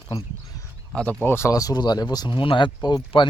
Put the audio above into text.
पण आता पावसाळा सुरू झाल्यापासून उन्हाळ्यात पाणी.